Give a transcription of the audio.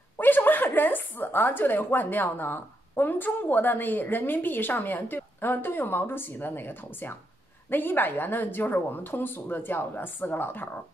为什么人死了就得换掉呢？我们中国的那人民币上面都有毛主席的那个头像，那100元的就是我们通俗的叫个四个老头儿。